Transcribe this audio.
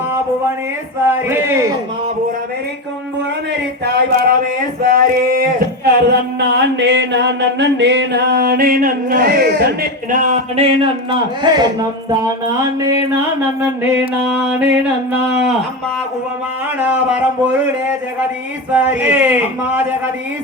புவனேஸ்வரி, அம்மா புறமெரிக்கும் புறமெரித்தாய் பரமேஸ்வரி. நானே நானே நானே நன்னா தன்னே நானே நன்னா தன்னம் தானே நானே நானே நன்னா. அம்மா குவமான பரம்பொருளே ஜெகதீஸ்வரி, அம்மா ஜெகதீஸ்வரி.